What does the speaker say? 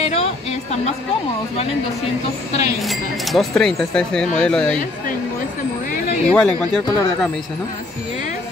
Pero están más cómodos, valen 230. 230 está ese modelo de ahí. Tengo este modelo. Y igual en cualquier color de acá me dices, ¿no? Así es.